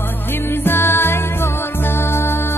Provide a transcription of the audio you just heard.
Hlim zai vawr la.